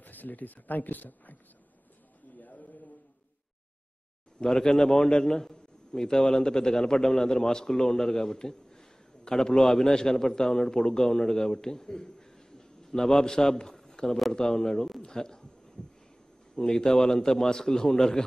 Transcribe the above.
Facility, sir. Thank you, sir. Thank you, sir. దొరకన్నా బాగుండారనా? మిగతా వాళ్ళంతా పెద్ద కనపడడంలో అందరూ మాస్కుల్లో ఉన్నారు కాబట్టి. కడపలో అవినాష్ కనపడతా ఉన్నాడు, పొడుగ్గా ఉన్నాడు కాబట్టి. నవాబ్ సాబ్ కనపడతా ఉన్నాడు, మిగతా వాళ్ళంతా మాస్కుల్లో ఉన్నారు.